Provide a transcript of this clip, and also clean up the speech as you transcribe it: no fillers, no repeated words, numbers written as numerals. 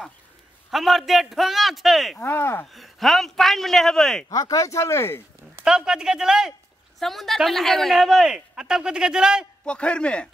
हमर देह ढोंगा छै। हां हम पानि में नहेबै। हां कहै छलै। तब कथि कहै छलै? समुंदर में नहेबै। आ तब कथि कहै छलै? पोखरि में।